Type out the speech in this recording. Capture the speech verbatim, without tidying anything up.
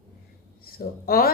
So all.